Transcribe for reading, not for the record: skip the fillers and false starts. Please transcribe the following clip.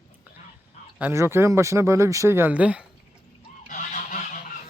Yani Joker'in başına böyle bir şey geldi.